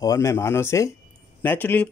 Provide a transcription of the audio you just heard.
और मेहमानों से नेचुरली।